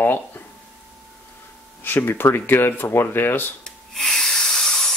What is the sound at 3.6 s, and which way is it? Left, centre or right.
Snort, centre.